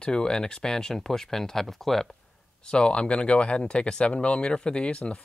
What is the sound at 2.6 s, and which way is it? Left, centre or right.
Speech, left.